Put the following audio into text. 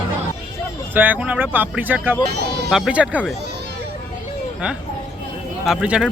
তো এখন আমরা পাপড়ি চাট খাবো। পাপড়ি চাট খাবে? হ্যাঁ, পাপড়ি চাটের।